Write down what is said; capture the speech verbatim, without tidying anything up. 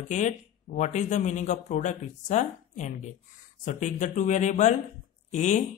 Gate. What is the meaning of product? It's a AND gate. So take the two variable A.